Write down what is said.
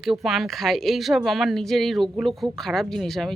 কেউ পান খায়, এইসব আমার নিজের এই রোগগুলো খুব খারাপ জিনিস। আমি।